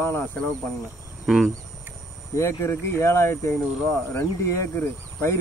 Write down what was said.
நான் செலவு பண்ணேன். ஏக்கருக்கு 7500 ரூபா. 2 ஏக்கரு பயிர்.